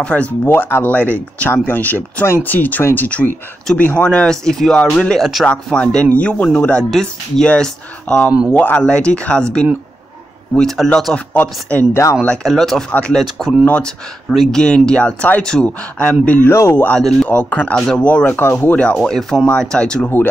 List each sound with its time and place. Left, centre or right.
0.0 s speech: centre
3.7 s speech: centre
11.9 s speech: left
12.4 s speech: centre
13.7 s speech: centre
14.3 s speech: centre
14.6 s speech: centre
16.4 s speech: left
17.3 s speech: centre
17.7 s speech: centre
18.0 s speech: centre
18.9 s speech: centre